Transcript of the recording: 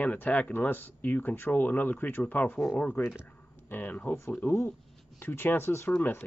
Can't attack unless you control another creature with power 4 or greater. And hopefully, ooh, 2 chances for a mythic.